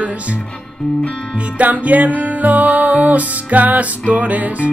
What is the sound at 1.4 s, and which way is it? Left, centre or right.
Music, right.